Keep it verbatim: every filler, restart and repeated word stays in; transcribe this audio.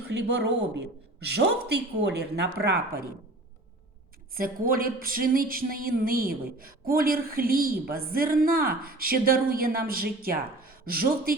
Хліборобів. Жовтий колір на прапорі — це колір пшеничної ниви, колір хліба, зерна, що дарує нам життя. Жовтий.